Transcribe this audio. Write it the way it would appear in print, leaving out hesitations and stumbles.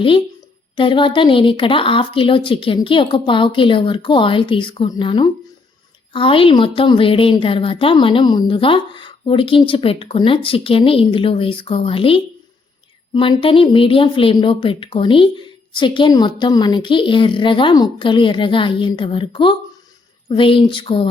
తర్వాత నేను ఇక్కడ హాఫ్ కిలో చికెన్కి ఒక పావు కిలో వరకు ఆయిల్ తీసుకుంటున్నాను. ఆయిల్ మొత్తం వేడైన తర్వాత మనం ముందుగా ఉడికించి పెట్టుకున్న చికెన్ని ఇందులో వేసుకోవాలి. మంటని మీడియం ఫ్లేమ్లో పెట్టుకొని చికెన్ మొత్తం మనకి ఎర్రగా, ముక్కలు ఎర్రగా అయ్యేంత వరకు వేయించుకోవాలి.